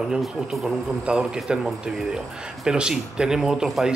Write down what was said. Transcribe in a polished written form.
Unión justo con un contador que está en Montevideo. Pero sí, tenemos otros países.